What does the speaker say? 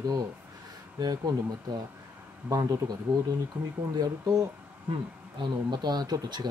ど、で、今度またバンドとかでボードに組み込んでやると、またちょっと違